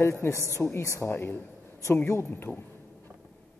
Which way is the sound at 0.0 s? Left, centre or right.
Left.